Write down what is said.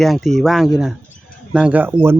ดงที่วางอยู่นะ นั่นก็อวน